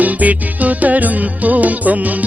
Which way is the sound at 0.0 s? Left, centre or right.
Right.